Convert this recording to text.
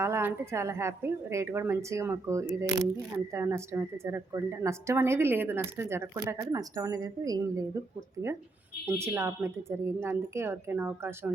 చాలా అంటే చాలా హ్యాపీ. రేటు కూడా మంచిగా మాకు ఇదయింది. అంత నష్టం అయితే జరగకుండా, నష్టం అనేది లేదు, నష్టం జరగకుండా కాదు, నష్టం అనేది అయితే ఏం లేదు. పూర్తిగా మంచి లాభం అయితే జరిగింది. అందుకే ఎవరికైనా అవకాశం.